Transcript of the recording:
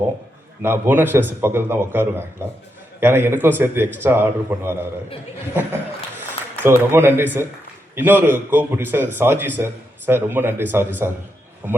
நான் புவனேஸ்வர் பக்கத்தில் தான் உட்காருவேன் ஆக்சுவலாக. ஏன்னா எனக்கும் சேர்த்து எக்ஸ்ட்ரா ஆர்டர் பண்ணுவார் அவர். ஸோ ரொம்ப நன்றி சார். இன்னொரு co producer Saji sir. Sir, ரொம்ப நன்றி சாஜி சார், ரொம்ப.